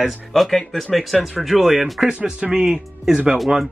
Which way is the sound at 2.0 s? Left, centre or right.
Right.